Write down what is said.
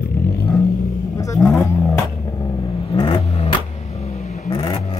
Looks like the home.